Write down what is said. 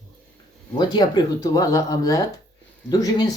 От я приготувала омлет. Дуже він